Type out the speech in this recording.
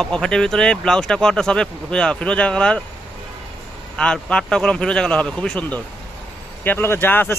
অফারটার ভিতরে ব্লাউজটা করাটা হবে ফিরোজা কালার, আর পাটটা কলম ফিরোজা কালার হবে, খুবই সুন্দর। ক্যাটালগে যা আছে।